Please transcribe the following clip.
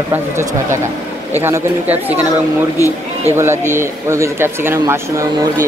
Price হচ্ছে 6 টাকা। এখানেও কিন্তু ক্যাপসিকাম এবং মুরগি এগুলা দিয়ে ওই যে ক্যাপসিকাম, মাশরুম এবং মুরগি।